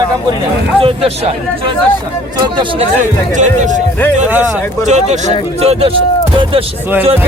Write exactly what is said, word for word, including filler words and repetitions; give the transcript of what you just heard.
চোদ্দশো চোদ্দশো চোদ্দশো চোদ্দশো চোদ্দশো চোদ্দশো চোদ্দশো চোদ্দশো।